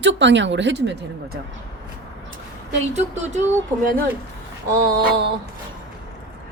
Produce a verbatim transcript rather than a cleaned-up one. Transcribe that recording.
이쪽 방향으로 해주면 되는 거죠. 자, 이쪽도 쭉 보면은 어.